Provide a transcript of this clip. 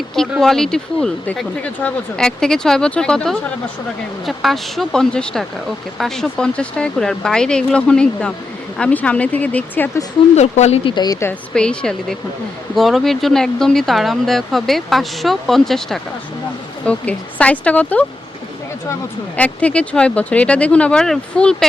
কি quality full দেখুন। 1 থেকে 6 বছর। 1 থেকে 6 বছর কত? 550 টাকা এগুলো। আচ্ছা, 550 টাকা। ওকে, 550 টাকা করে। আর বাইরে এগুলো অনেক দাম। আমি সামনে থেকে দেখছি এত সুন্দর কোয়ালিটিটা, এটা স্পেশালি দেখুন গরমের জন্য একদমই তো আরামদায়ক হবে। 550 টাকা। ওকে, সাইজটা কত? 1 থেকে 6 বছর। 1 থেকে 6 বছর। এটা দেখুন আবার ফুল।